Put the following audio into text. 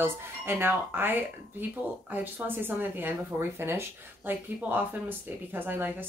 And now I just want to say something at the end before we finish. Like, people often mistake, because I like I